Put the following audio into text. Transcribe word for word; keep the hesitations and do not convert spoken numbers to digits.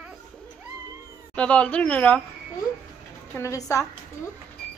Vad valde du nu då? Mm. Kan du visa? Mm.